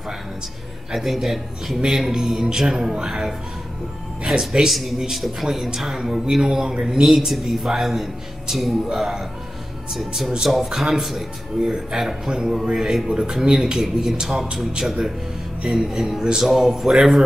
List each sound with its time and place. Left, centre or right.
0.9 s a man's voice: centre
4.6 s a man's voice: centre
14.5 s a man's voice: centre